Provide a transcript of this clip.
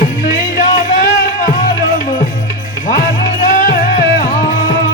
નહીં આવે વારંવાર રે.